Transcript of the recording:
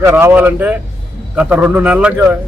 రావాలంటే గత 2 నెలలకి.